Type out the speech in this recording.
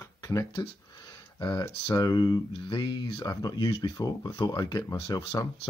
connectors. So these I've not used before, but thought I'd get myself some. So